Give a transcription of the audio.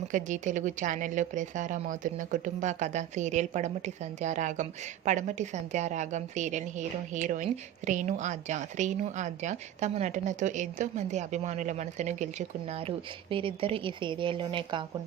ప్రముఖ జీ తెలుగు ఛానల్లో ప్రసారమవుతున్న కుటుంబ కథ serial Padamati Sandhyaragam. Padamati Sandhyaragam serial hero heroine Srinu Aadya. Srinu Aadya తమ నటనతో ఎంతో మంది అభిమానుల మనసును గెలుచుకున్నారు. వీరిద్దరూ ఈ సీరియల్లోనే కాకుండా.